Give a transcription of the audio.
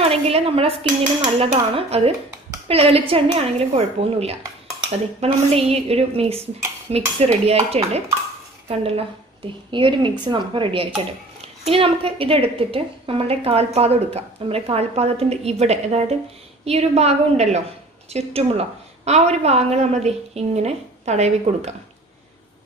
ആണെങ്കിൽ നമ്മുടെ സ്കിന്നിന് നല്ലതാണ്. അത് വെളിച്ചെണ്ണയാണെങ്കിലും കുഴപ്പമൊന്നുമില്ല. അതെ, ഇപ്പം നമ്മളുടെ ഈ ഒരു മിക്സ് റെഡി ആയിട്ടുണ്ട്. കണ്ടല്ലോ, ഈ ഒരു മിക്സ് നമുക്ക് റെഡി ആയിട്ടുണ്ട്. ഇനി നമുക്ക് ഇതെടുത്തിട്ട് നമ്മളുടെ കാൽപാദം എടുക്കാം. നമ്മുടെ കാൽപാദത്തിന്റെ ഇവിടെ, അതായത് ഈ ഒരു ഭാഗം ഉണ്ടല്ലോ ചുറ്റുമുള്ള ആ ഒരു ഭാഗങ്ങൾ നമ്മൾ ഇങ്ങനെ തടവി കൊടുക്കാം.